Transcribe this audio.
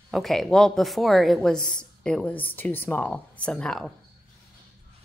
Okay, well, before it was too small somehow.